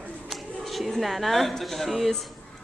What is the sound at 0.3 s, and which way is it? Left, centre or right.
A woman's voice, centre.